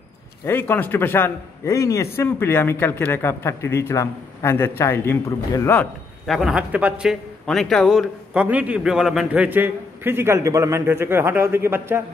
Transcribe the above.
এই কনস্টিপেশান, এই নিয়ে সিম্পলি আমি ক্যালকেরিয়া কার্ব 30 দিয়েছিলাম and the child improved a lot. এখন হাঁটতে পারছে অনেকটা, ওর কগনিটিভ ডেভেলপমেন্ট হয়েছে, ফিজিক্যাল ডেভেলপমেন্ট হয়েছে। হাঁটাও দেখি বাচ্চা।